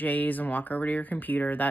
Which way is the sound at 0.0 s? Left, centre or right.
Left.